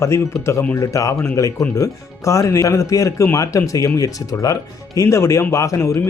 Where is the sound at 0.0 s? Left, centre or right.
Left.